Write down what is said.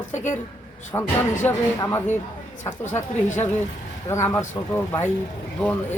প্রত্যেকের সন্তান হিসাবে, আমাদের ছাত্রছাত্রী হিসাবে এবং আমার ছোট ভাই বোন।